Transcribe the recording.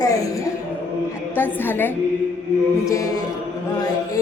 आहे, आत्ताच झालं आहे, म्हणजे.